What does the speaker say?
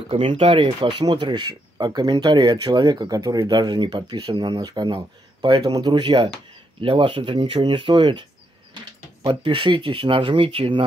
Комментариев, а смотришь, а комментарии от человека, который даже не подписан на наш канал. Поэтому, друзья, для вас это ничего не стоит. Подпишитесь, нажмите на